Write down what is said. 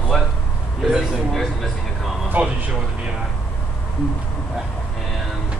What? You're missing a comma. Told you you should have went to BNI. And.